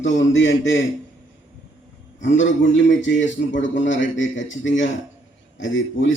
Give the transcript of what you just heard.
ఉంది అంటే అందరూ గుండెల మీద చేసుకుని పడుకున్నారంటే ఖచ్చితంగా అది పోలీస్.